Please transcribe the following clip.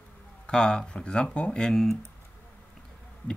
Car, for example, and.